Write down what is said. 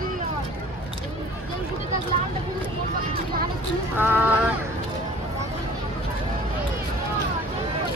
আর।